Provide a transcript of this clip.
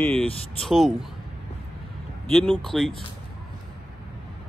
Is to get new cleats.